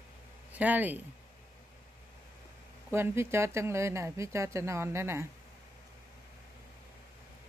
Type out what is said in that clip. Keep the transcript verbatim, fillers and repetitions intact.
ชาลี กวนพี่จอร์จจังเลยนะพี่จอร์จจะนอนแล้วนะ